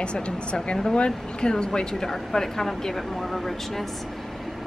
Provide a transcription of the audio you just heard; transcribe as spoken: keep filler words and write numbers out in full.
So it didn't soak into the wood because it was way too dark, but it kind of gave it more of a richness.